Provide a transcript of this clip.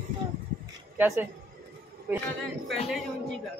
हाँ। कैसे? पहले ही ऊंची कर।